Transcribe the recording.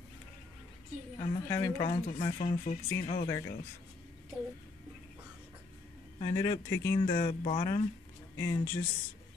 I'm having problems with my phone focusing. Oh, there it goes. I ended up taking the bottom and just